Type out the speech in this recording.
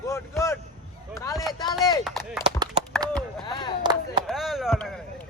Good good, তালে তালে। হ্যাঁ।